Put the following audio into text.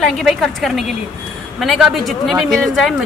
लाएंगे भाई खर्च करने के लिए। मैंने कहा अभी जितने भी मिल जाए।